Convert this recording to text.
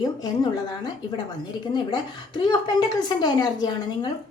എന്നുള്ളതാണ് ഇവിടെ വന്നിരിക്കുന്നത്. ഇവിടെ ത്രീ ഓഫ് പെൻറ്റക്കിൾസിന്റെ എനർജിയാണ്. നിങ്ങൾ